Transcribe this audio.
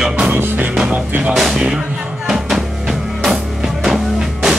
Jak już wiele lat.